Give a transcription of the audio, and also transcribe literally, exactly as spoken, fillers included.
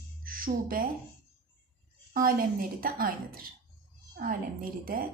Şube alemleri de aynıdır. Alemleri de.